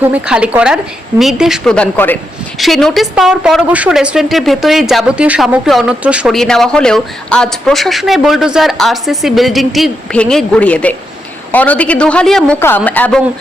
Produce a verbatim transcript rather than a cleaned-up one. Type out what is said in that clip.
ভূমি খালি করার নির্দেশ প্রদান করেন। সেই নোটিশ পাওয়ার পর অবশ্য রেস্টুরেন্টের ভেতরে যাবতীয় সামগ্রী অন্যত্র সরিয়ে নেওয়া হলেও আজ প্রশাসনের বুলডোজার আরসিসি বিল্ডিংটি ভেঙে গুড়িয়ে দেয়। অন্যদিকে দোহালিয়া মোকাম এবং